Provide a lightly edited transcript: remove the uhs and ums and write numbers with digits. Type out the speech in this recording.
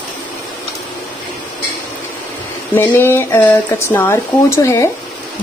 मैंने कचनार को जो है।